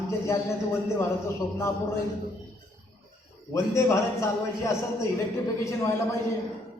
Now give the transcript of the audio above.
आमच्या जालन्याचं वंदे भारतचं स्वप्न अपूर्ण राहील. वंदे भारत चालवायची असेल तर इलेक्ट्रिफिकेशन व्हायला पाहिजे.